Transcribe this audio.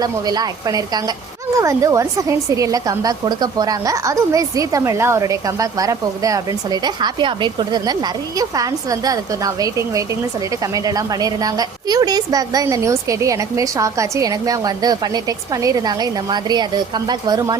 மூவிலாம் act பண்ணியிருக்காங்க. அவங்க வந்து ஒன்ஸ் அகைன் சீரியல்ல கம்பேக் கொடுக்க போறாங்க. அதுவுமே ஜீ தமிழ்ல அவருடைய கம்பேக் வரப்போகுது அப்படின்னு சொல்லிட்டு ஹாப்பியா அப்டேட் கொடுத்துருந்தேன். நிறைய ஃபேன்ஸ் வந்து அதுக்கு நான் வெயிட்டிங் வெயிட்டிங்னு சொல்லிட்டு கமெண்ட் எல்லாம் பண்ணியிருந்தாங்க. Few days back தான் இந்த நியூஸ் கேட்டு எனக்குமே ஷாக் ஆச்சு. எனக்குமே அவங்க வந்து டெக்ஸ்ட் பண்ணியிருந்தாங்க, இந்த மாதிரி அது கம்பேக் வருமான்னு.